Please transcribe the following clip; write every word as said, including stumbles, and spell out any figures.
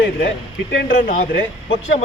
ಇದ್ರೆ, hit and run ಆದ್ರೆ ಪಕ್ಷ.